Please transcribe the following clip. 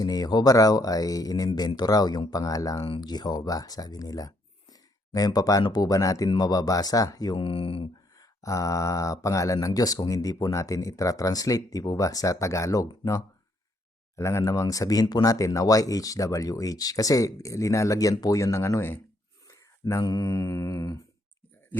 Ni Jehovah raw ay inimbento raw yung pangalang Jehovah, sabi nila. Ngayon, paano po ba natin mababasa yung pangalan ng Diyos kung hindi po natin itra-translate, di po ba, sa Tagalog, no? Kailangan namang sabihin po natin na YHWH kasi linalagyan po yun ng ano eh, ng